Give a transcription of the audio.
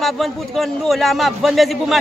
M ap vann pou 30 dola, m ap vann mezi pou m.